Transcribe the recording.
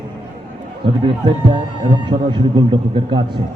Centre এবং সরাসরি গোলরক্ষকের কাছে।